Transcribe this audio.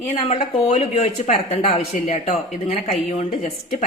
ഇനി നമ്മളുടെ കോലുപയോഗിച്ച് പരത്തേണ്ട ആവശ്യമില്ല കേട്ടോ. ഇതിങ്ങനെ കൈ കൊണ്ട് ജസ്റ്റ്.